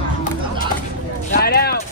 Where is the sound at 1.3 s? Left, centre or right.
Left.